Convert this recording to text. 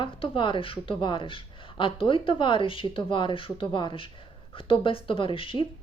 Товаришу товариш, а той товариші товаришу товариш, хто без товаришів.